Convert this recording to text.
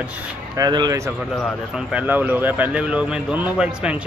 पैदल का ही सफ़र दिखा देता हूँ। पहला व्लॉग है, पहले व्लॉग में दोनों बाइक्स पंचर।